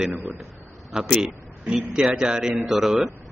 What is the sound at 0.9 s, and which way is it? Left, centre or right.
A man's voice, centre.